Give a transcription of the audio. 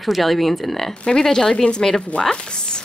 Actual jelly beans in there. Maybe they're jelly beans made of wax?